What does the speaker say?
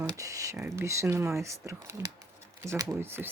Очищаю. Більше немає страху. Загоїться.